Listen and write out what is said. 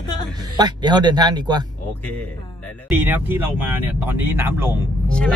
ไปเดี๋ยวเราเดินทางดีกว่า โอเคได้เลยดีนะครับที่เรามาเนี่ยตอนนี้น้ำลง ใช่ไหม